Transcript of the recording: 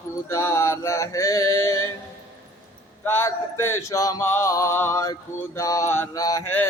খুদা রাহে, থাকতে সময় খুদা রাহে।